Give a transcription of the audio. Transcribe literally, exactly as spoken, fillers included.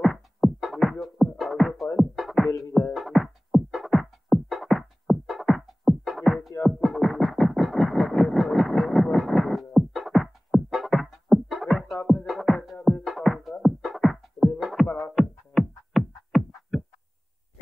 Video audio file मिल भी जाएगी। ये देखिए आपकी जो भी आपने फाइल किया है वो आपको मिल गया। फ्रेंड्स, आपने देखा कैसे आप एक सॉन्ग का रीमिक्स बना सकते हैं।